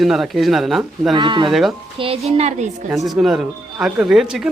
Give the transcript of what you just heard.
కేజీన్నరేనా? దానికి చెప్పింది అదేగా? కేజీన్నర తీసుకు. ఎంత తీసుకున్నారు అక్కడ రేట్? చికెన్.